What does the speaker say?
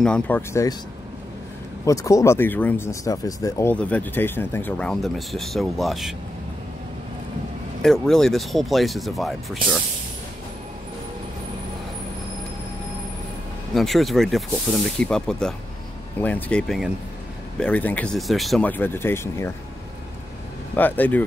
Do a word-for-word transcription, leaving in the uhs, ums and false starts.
Non-park stays. What's cool about these rooms and stuff is that all the vegetation and things around them is just so lush. It really, this whole place is a vibe for sure. And I'm sure it's very difficult for them to keep up with the landscaping and everything because there's so much vegetation here. But they do.